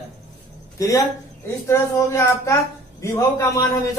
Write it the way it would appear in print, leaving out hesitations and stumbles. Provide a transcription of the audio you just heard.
Clear? इस तरह से हो गया आपका विभव का मान हमेशा।